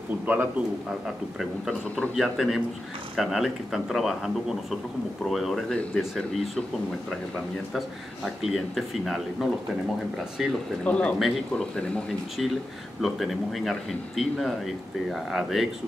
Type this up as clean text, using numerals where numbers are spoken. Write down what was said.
Puntual a tu pregunta, nosotros ya tenemos canales que están trabajando con nosotros como proveedores de servicios con nuestras herramientas a clientes finales, ¿no? Los tenemos en Brasil, los tenemos en México, los tenemos en Chile, los tenemos en Argentina, Adexus.